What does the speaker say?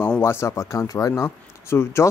My own WhatsApp account right now. So just